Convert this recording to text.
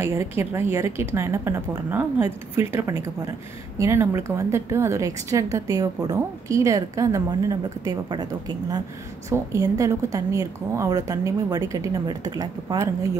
இறக்கிடுறேன். இறக்கிட்டு நான் என்ன பண்ண போகிறேன்னா, நான் இது ஃபில்டர் பண்ணிக்க போகிறேன். ஏன்னா நம்மளுக்கு வந்துட்டு அதோட எக்ஸ்ட்ராக்ட் தான் தேவைப்படும், கீழே இருக்க அந்த மண் நம்மளுக்கு தேவைப்படாது. ஓகேங்களா? ஸோ எந்த அளவுக்கு தண்ணி இருக்கோ அவ்வளோ தண்ணியுமே வடிகட்டி நம்ம எடுத்துக்கலாம். இப்போ பாருங்கள்.